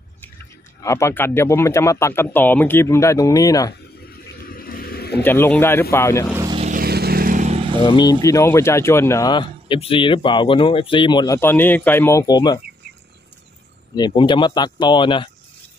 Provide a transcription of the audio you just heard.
หาปลากัดเดี๋ยวผมจะมาตักกันต่อเมื่อกี้ผมได้ตรงนี้นะ ผมจะลงได้หรือเปล่าเนี่ย มีพี่น้องประชาชนนะ FC หรือเปล่าก็นู้ FC หมดแล้วตอนนี้ไกลมองผมอ่ะ นี่ผมจะมาตักต่อนะ